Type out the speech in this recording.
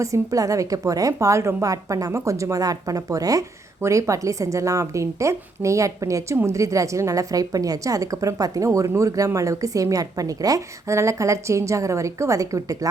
சிம்பிளாக தான் வைக்க போகிறேன். பால் ரொம்ப ஆட் பண்ணாமல் கொஞ்சமாக தான் ஆட் பண்ண போகிறேன். ஒரே பாட்டிலே செஞ்சிடலாம் அப்படின்ட்டு நெய் ஆட் பண்ணியாச்சு. முந்திரி திராட்சையில் நல்லா ஃப்ரை பண்ணியாச்சு. அதுக்கப்புறம் பார்த்தீங்கன்னா ஒரு 100 கிராம் அளவுக்கு சேமியா ஆட் பண்ணிக்கிறேன். அது நல்லா கலர் சேஞ்ச் ஆகிற வரைக்கும் வதக்கி விட்டுக்கலாம்.